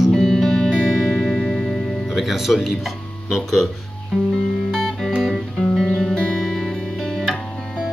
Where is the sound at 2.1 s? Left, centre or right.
Centre.